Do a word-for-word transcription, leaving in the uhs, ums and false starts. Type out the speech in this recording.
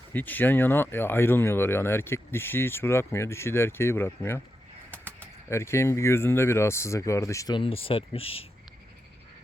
Hiç yan yana ayrılmıyorlar yani. Erkek dişiyi hiç bırakmıyor. Dişi de erkeği bırakmıyor. Erkeğin bir gözünde bir rahatsızlık vardı. İşte onu da serpmiş.